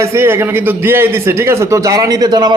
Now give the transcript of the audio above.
এখানে কিন্তু দিয়েই দিছে, ঠিক আছে। তো যারা নিতে চান আমার।